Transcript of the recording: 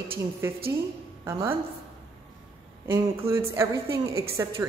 $18.50 a month. It includes everything except your